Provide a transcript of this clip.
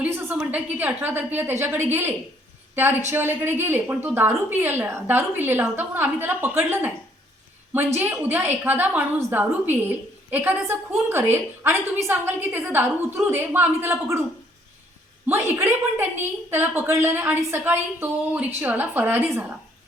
Police असं म्हणतात की ते 18 तारखेला त्याच्याकडे गेले, त्या रिक्षावाल्याकडे गेले, पण तो दारू पिलेला होता म्हणून आम्ही त्याला पकडलं नाही. म्हणजे उद्या एखादा माणूस दारू पियेल, एखाद्याचा खून करेल आणि तुम्ही सांगाल की त्याचं दारू उतरू दे, मग आम्ही त्याला पकडू. मग इकडे पण त्यांनी त्याला पकडलं नाही आणि सकाळी तो रिक्षावाला फरारी झाला.